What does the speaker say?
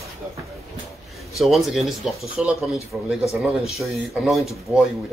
So once again, this is Dr. Sola coming to you from Lagos. I'm not going to show you, I'm not going to bore you with